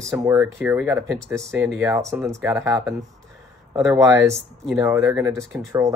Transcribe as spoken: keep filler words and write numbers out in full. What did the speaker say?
Some work here. We gotta pinch this sandy out. Something's gotta happen. Otherwise, you know, they're gonna just control